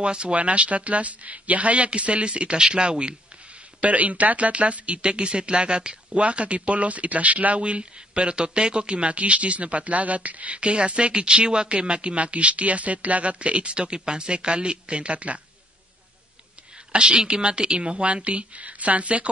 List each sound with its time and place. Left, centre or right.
0.0 s a woman's voice: right
0.4 s speech: right
3.8 s speech: right
5.0 s a woman's voice: right
6.2 s speech: right
16.9 s a woman's voice: right